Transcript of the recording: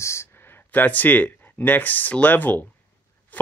That's it. Next level.